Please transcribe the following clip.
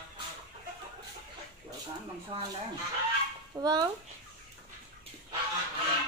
Chợ cán bằng xoan đấy. Vâng.